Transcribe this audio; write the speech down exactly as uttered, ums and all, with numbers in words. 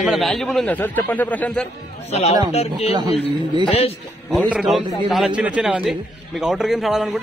మన వాల్యుబుల్ ఉందా సార్? చెప్పండి sir Prashanth sir. అసలు outer game outer games చాలా చిన్న చిన్నగా ఉంది. మీకు అవుటర్ గేమ్స్ ఆడాలనుకుంటే.